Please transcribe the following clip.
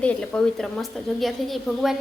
એટલે પવિત્ર મસ્ત જગ્યા થઈ જાય ભગવાન.